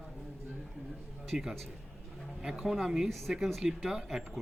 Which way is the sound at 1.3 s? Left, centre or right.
Right.